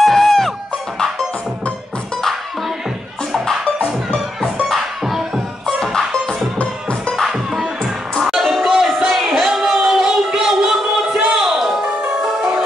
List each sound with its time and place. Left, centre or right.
0.0 s music: centre
4.6 s music: centre
6.6 s music: left
8.2 s music: centre
11.5 s music: centre